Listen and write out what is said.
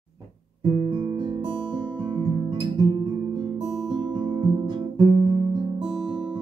(no speech)